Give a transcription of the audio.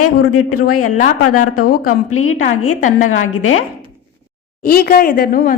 ಹುರಿದಿಟ್ಟಿರುವ ಎಲ್ಲ ಪದಾರ್ಥವು ಕಂಪ್ಲೀಟ್ ಆಗಿ ತಣ್ಣಗಾಗಿದೆ. ಈಗ ಇದನ್ನು.